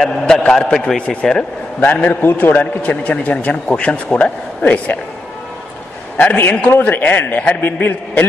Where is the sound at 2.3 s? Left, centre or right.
Left.